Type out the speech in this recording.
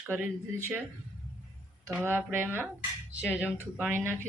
કરી દીધી છે. તો હવે આપણે એમાં સેજ અમથું પાણી નાખી.